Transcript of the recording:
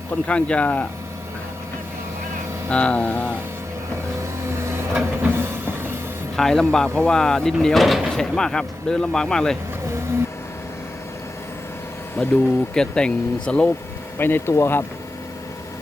ค่อนข้างจะ ถ่ายลำบากเพราะว่าดินเหนียวแฉะมากครับ เดินลำบากมากเลย มาดูแกแต่ง slope ไปในตัวครับ